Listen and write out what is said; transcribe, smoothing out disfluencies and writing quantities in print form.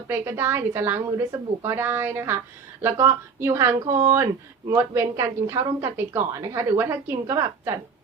เปรย์ก็ได้ หรือจะล้างมือด้วยสบู่ก็ได้นะคะ แล้วก็อยู่ห่างคนงดเว้นการกินข้าวร่วมกันไปก่อนนะคะ หรือว่าถ้ากินก็แบบจัด